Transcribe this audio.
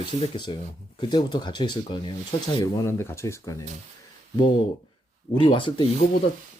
며칠 됐겠어요. 그때부터 갇혀 있을 거 아니에요. 철창 요만한 데 갇혀 있을 거 아니에요. 뭐 우리 왔을 때 이거보다.